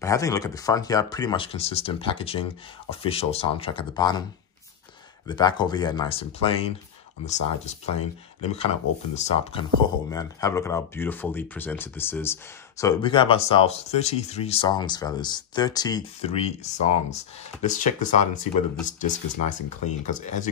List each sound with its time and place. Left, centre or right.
0.0 s speech: centre
5.2 s speech: centre